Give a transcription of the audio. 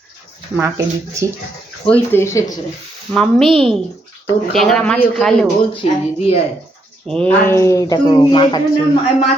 মাকে দিচ্ছি। ওই তো এসেছে। মাম্মি, তোর ট্যাংরা মাছ খালো। বলছি দিয়ে আয়। এই দেখো, মা খাচ্ছে। মাছ।